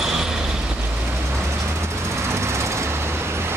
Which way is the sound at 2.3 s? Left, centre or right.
Right.